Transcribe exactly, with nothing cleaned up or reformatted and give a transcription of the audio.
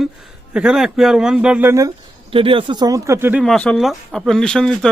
এখানে এক pair Oman blood লাইনের টেডি আছে, চমৎকার টেডি মাশাল্লাহ। আপনার নিঃসন্দেহে।